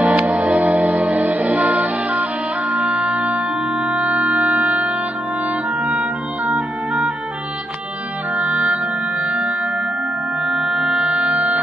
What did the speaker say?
(no speech)